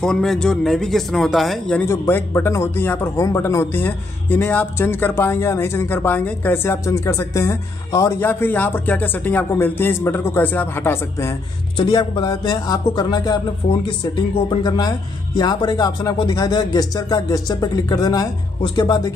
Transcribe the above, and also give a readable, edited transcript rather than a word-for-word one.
Phone में जो navigation होता है, यानी जो बैक बटन होती है, यहाँ पर होम बटन होती है, इन्हें आप चेंज कर पाएंगे या नहीं चेंज कर पाएंगे, कैसे आप चेंज कर सकते हैं और या फिर यहाँ पर क्या क्या सेटिंग आपको मिलती है, इस बटन को कैसे आप हटा सकते हैं। तो चलिए आपको बता देते हैं। आपको करना क्या है, अपने फ़ोन की सेटिंग को ओपन करना है। यहाँ पर एक ऑप्शन आपको दिखाई देगा गेस्चर का, गेस्चर पर क्लिक कर देना है। उसके बाद देखिए।